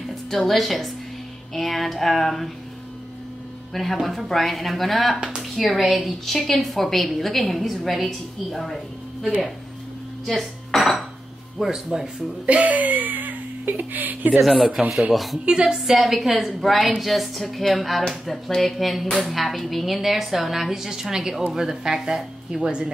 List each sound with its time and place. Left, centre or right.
0.3 s a woman's voice: centre
3.7 s a woman's voice: centre
11.7 s a woman's voice: centre
12.4 s speech: right
14.9 s a woman's voice: centre
15.3 s a woman's voice: right
15.8 s a woman's voice: centre